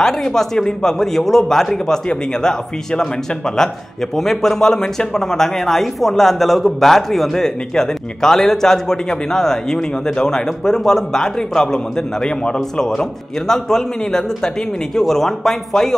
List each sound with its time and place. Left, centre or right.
0.0 s speech: centre
4.2 s speech: centre